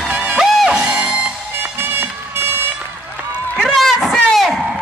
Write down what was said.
Grazie!